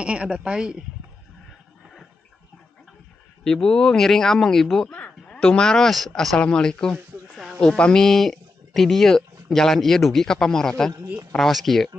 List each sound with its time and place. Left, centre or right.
0.0 s speech: centre
3.4 s speech: centre
4.9 s speech: left; by 11.9 s centre